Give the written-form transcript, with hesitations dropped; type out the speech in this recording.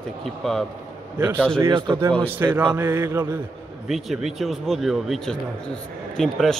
Ekipa, da kažem, Jeste, vi isto Akadema ste i kvaliteta. ranije igrali. Biće uzbudljivo, biće tim pre.